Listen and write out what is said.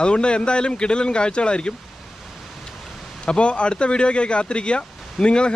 അതുകൊണ്ട് എന്തായാലും കിടിലൻ കാഴ്ചകളായിരിക്കും. അപ്പോൾ അടുത്ത വീഡിയോയ്ക്കായി കാത്തിരിക്കുക. നിങ്ങൾ.